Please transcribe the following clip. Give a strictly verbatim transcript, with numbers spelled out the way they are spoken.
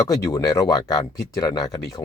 แล้วก็อยู่ในระหว่างการพิจารณาคดีของ